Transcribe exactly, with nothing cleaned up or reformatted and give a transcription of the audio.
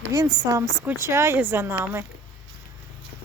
Він сам скучає за нами.